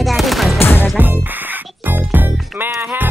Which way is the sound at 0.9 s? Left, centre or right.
Right.